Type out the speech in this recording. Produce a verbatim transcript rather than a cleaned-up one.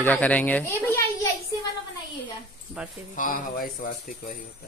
पूजा करेंगे। ए भैया ये ऐसे वाला बनाइएगा। हाँ हाँ वही स्वास्तिक वही होता है।